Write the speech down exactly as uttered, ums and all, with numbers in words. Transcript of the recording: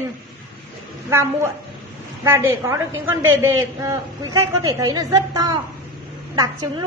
Vào muộn. Và để có được những con bề bề, quý khách có thể thấy là rất to, đặc trứng luôn.